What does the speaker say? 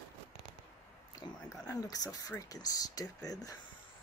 Oh my god, I look so freaking stupid.